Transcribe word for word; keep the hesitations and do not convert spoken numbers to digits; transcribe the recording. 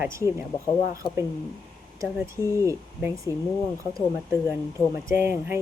าชีพเนี่ยบอกเขาว่าเขาเป็นเจ้าหน้าที่แบงก์สีม่วงเขาโทรมาเตือนโทรมาแจ้งให้